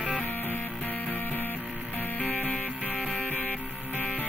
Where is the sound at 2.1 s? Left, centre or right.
Left.